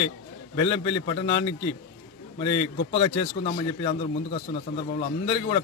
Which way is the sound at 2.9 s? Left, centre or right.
Centre.